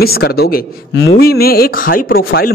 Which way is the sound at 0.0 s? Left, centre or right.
Left.